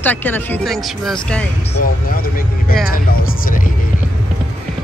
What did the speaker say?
Stuck in a few things from those games. Well, now they're making you pay $10 instead of $8.80.